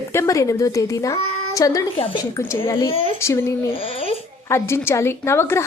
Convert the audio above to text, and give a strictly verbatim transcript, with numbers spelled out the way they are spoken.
September ఎనిమిదవ తేదీన చంద్రునికి అభిషేకం చేయాలి. శివుని అర్చించాలి. నవగ్రహ.